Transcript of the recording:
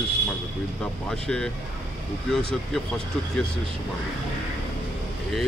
Register ಮಾಡಬೇಕು. ಇಂಥ ಭಾಷೆ ಉಪಯೋಗಿಸೋದಕ್ಕೆ first case register ಮಾಡಬೇಕು.